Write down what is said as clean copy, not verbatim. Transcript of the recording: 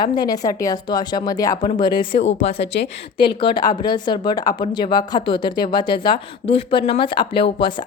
देण्यासाठी असतो. अशामध्ये आपण बरेचसे उपवासाचे तेलकट, आबरट, सरबट आपण जेव्हा खातो तर तेव्हा त्याचा दुष्परिणामच आपल्या उपवास.